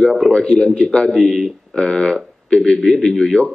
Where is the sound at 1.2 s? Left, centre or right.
Centre.